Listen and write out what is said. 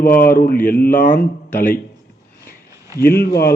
இல்வாருள் எல்லாந் தலை. இல்வாழ்வார்.